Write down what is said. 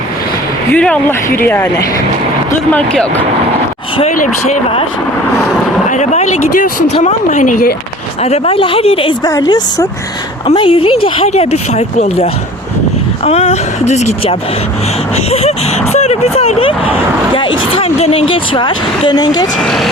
Yürü Allah yürü yani. Durmak yok. Şöyle bir şey var. Arabayla gidiyorsun, tamam mı? Hani arabayla her yeri ezberliyorsun. Ama yürüyünce her yer bir farklı oluyor. Ama düz gideceğim. Sonra bir tane ya iki tane dönengeç var. Dönengeç.